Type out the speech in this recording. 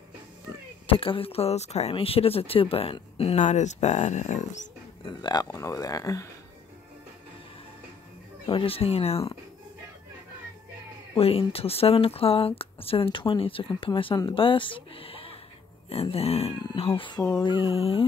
Take off his clothes, cry. I mean, she does it too, but not as bad as that one over there. So we're just hanging out, waiting until 7 o'clock, 7:20, so I can put my son on the bus. And then hopefully.